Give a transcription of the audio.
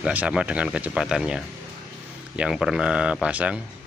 Nggak sama dengan kecepatannya. Yang pernah pasang.